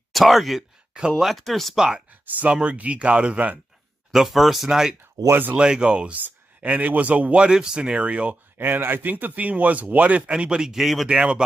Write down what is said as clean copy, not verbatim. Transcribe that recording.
Target Collector Spot Summer Geekout event. The first night was Legos, and it was a what-if scenario, and I think the theme was, what if anybody gave a damn about